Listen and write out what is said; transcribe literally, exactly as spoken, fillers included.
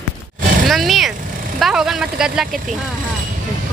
Mummy ಬಾ ಹೋಗೋಣ, ಮತ್ತೆ ಗದ್ಲಾಕೈತಿ.